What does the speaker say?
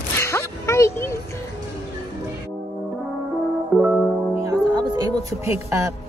Hi. I was able to pick up